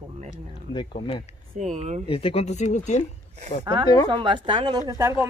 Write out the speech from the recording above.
Comer nada más. De comer. Sí. ¿Este cuántos hijos tiene? Bastante, ¿va? Son bastantes los que están comiendo.